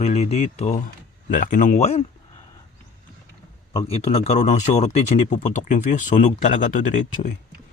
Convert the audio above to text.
Relay dito, lalaki ng wire. Pag ito nagkaroon ng shortage, hindi puputok yung fuse. Sunog talaga to diretso eh.